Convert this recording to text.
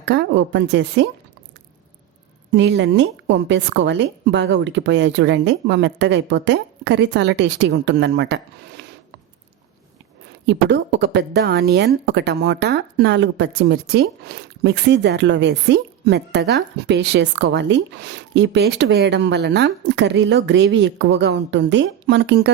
Open చేసి నీళ్ళన్నీ వంపేసుకోవాలి. బాగా ఉడికిపోయాయి చూడండి, బాగా మెత్తగా అయిపోతే కర్రీ చాలా టేస్టీగా ఉంటుందన్నమాట. ఇప్పుడు ఒక పెద్ద ఆనియన్, ఒక టమోటా, 4 పచ్చిమిర్చి మిక్సీ జార్లో వేసి మెత్తగా పేస్ట్ చేసుకోవాలి. ఈ పేస్ట్ వేయడం వలన కర్రీలో గ్రేవీ ఎక్కువగా ఉంటుంది. మనకి ఇంకా.